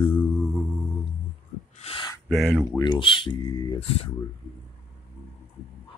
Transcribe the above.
Then we'll see it through.